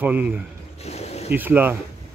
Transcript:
Von Isla.